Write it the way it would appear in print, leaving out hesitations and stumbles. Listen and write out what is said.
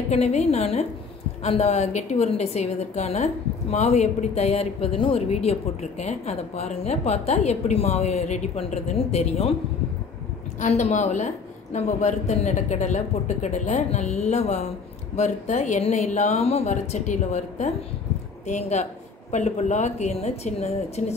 ஏற்கனவே நான் அந்த கெட்டி உருண்டை செய்வதற்கான மாவு எப்படி தயாரிப்பதுன்னு ஒரு வீடியோ போட்டிருக்கேன், அதை பாருங்கள். பார்த்தா எப்படி மாவு ரெடி பண்ணுறதுன்னு தெரியும். அந்த மாவில் நம்ம வறுத்த நிலக்கடலை, பொட்டுக்கடலை நல்லா வறுத்த எண்ணெய் இல்லாமல் வரச்சட்டியில் வறுத்த தேங்காய் பல்லு பல்லாக கீறின சின்ன சின்ன.